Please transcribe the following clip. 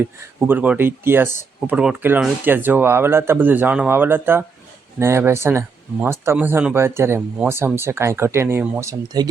ઉપરકોટ ઇતિહાસ, ઉપરકોટ કિલ્લાનો ઇતિહાસ જોવા આવેલા હતા, બધું જાણવા આવેલા હતા. ને ભાઈ છે ને મસ્ત મજાનું ભાઈ અત્યારે મોસમ છે, કાંઈ ઘટે નહીં મોસમ થઈ.